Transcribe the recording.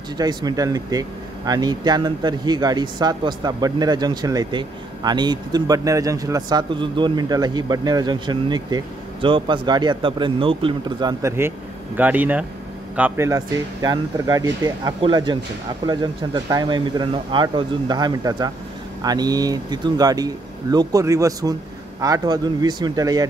45 मिनिटाला निघते आणि त्यानंतर ही गाडी 7 वाजता बडनेरा जंक्शनला येते आणि तिथून बडनेरा जंक्शनला 7 वाजून 2 मिनिटाला ही बडनेरा जंक्शन निघते. जवळपास गाडी आत्तापर्यंत 9 किलोमीटरचं अंतर हे गाडीनं कापलेलं असते. त्यानंतर गाडी येते अकोला जंक्शन. अकोला जंक्शनचा टाईम आहे मित्रांनो 8 वाजून 10 मिनिटाचा आणि तिथून गाडी लोकल रिव्हर्स होऊन 8 वाजून 20 मिनिटाला या.